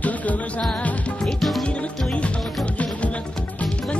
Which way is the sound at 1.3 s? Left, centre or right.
Centre.